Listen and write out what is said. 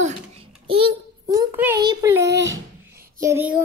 Increíble. Yo digo.